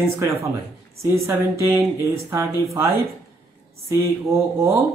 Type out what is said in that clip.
Change করে ফেলায় C17H35COO।